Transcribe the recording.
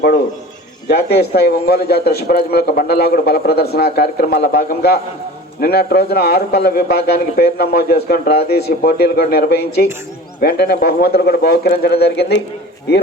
ఇప్పుడు జాతీయ స్థాయి ఒంగోలు జాతర శుభరాజముల బండలాగుడు బల ప్రదర్శన కార్యక్రమాల భాగంగా నిన్నటి రోజున ఆరుపల్ల విభాగానికి పేరు నమోదు చేసుకుని ప్రాదేశిక పోటీలు కూడా నిర్వహించి వెంటనే బహుమతులు కూడా బహుకరించడం జరిగింది. ఈ